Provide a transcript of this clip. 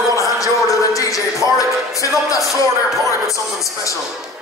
We're going to hand you over to the DJ, Pádraig. Fill up that floor there, Pádraig, with something special.